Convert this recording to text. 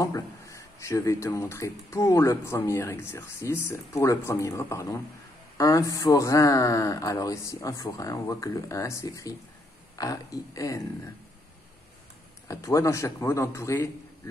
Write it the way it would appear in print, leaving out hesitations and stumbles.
Je vais te montrer pour le premier exercice, pour le premier mot, pardon, un forain. Alors ici, un forain, on voit que le 1 s'écrit A-I-N. À toi, dans chaque mot, d'entourer